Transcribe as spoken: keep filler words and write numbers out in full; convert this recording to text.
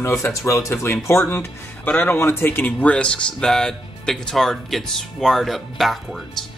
Know if that's relatively important, but I don't want to take any risks that the guitar gets wired up backwards.